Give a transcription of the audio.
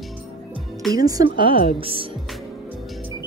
Even some Uggs.